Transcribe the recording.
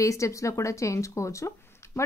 3 స్టెప్స్లో కూడా చేయించుకోవచ్చు. బట్